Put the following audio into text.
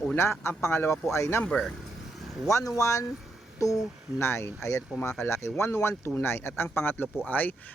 Una, ang pangalawa po ay number 1129. Ayan po mga kalaki, 1129. At ang pangatlo po ay